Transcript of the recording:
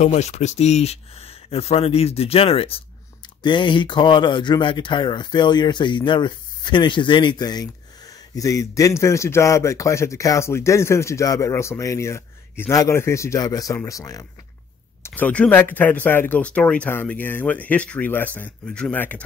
So much prestige in front of these degenerates. Then he called Drew McIntyre a failure, said he never finishes anything. He said he didn't finish the job at Clash at the Castle. He didn't finish the job at WrestleMania. He's not going to finish the job at SummerSlam. So Drew McIntyre decided to go story time again. Went history lesson with Drew McIntyre.